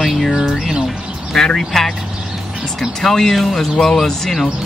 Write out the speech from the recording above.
Your, you know, battery pack. This can tell you, as well as, you know,